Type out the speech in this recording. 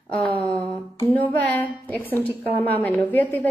Nové, jak jsem říkala, máme nově ty.